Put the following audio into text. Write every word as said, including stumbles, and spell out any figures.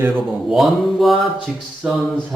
읽어보면 원과 직선.